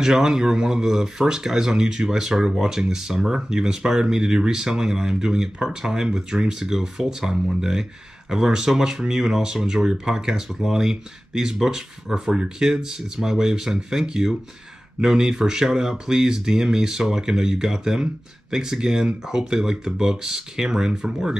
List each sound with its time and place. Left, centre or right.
0.0 s speech: centre